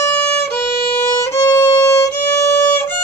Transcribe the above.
(no speech)